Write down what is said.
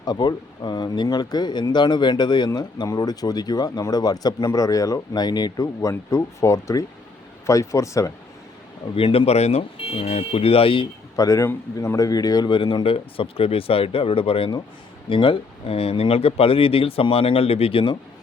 അപ്പോൾ നിങ്ങൾക്ക് എന്താണ് വേണ്ടത് എന്ന് നമ്മളോട് ചോദിക്കുക. നമ്മുടെ വാട്സപ്പ് നമ്പർ അറിയാലോ, 9821243547. വീണ്ടും പറയുന്നു, പുതിയതായി പലരും നമ്മുടെ വീഡിയോയിൽ വരുന്നുണ്ട് സബ്സ്ക്രൈബേഴ്സായിട്ട്. അവരോട് പറയുന്നു, നിങ്ങൾക്ക് പല രീതിയിൽ സമ്മാനങ്ങൾ ലഭിക്കുന്നു.